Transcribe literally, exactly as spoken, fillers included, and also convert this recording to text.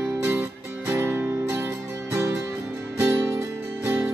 (no speech)